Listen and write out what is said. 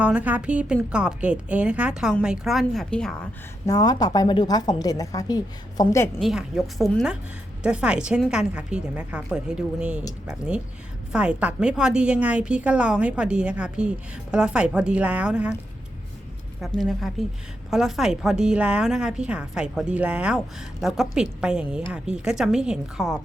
องนะคะ พี่เป็นกรอบเกรด A นะคะ ทองไมครอนค่ะพี่ขาเนาะต่อไปมาดูพระสมเด็จนะคะ พี่สมเด็จนี่ค่ะ ยกซุ้มนะ จะใส่เช่นกันค่ะพี่เดี๋ยวแม่ค้าเปิดให้ดูนี่แบบนี้ใส่ตัดไม่พอดียังไง พี่ก็ลองให้พอดีนะคะ พี่พอเราใส่พอดีแล้วนะคะ แป๊บนึงนะคะพี่พอเราใส่พอดีแล้วนะคะ พี่ขาใส่พอดีแล้วเราก็ปิดไปอย่างนี้ค่ะ พี่ก็จะไม่เห็นขอบ